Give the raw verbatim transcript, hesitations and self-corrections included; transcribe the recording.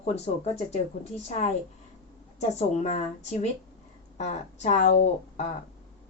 คนโสดก็จะเจอคนที่ใช่ จะส่งมาชีวิต ชาว